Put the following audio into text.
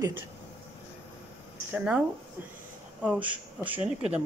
دێت کە ناو ئەو شوێنەی کە.